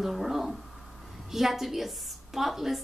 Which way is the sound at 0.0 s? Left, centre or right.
Centre.